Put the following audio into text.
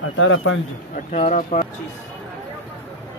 18 5۔ 18 5۔ 25۔